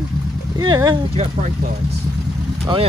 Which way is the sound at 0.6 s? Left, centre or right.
Centre.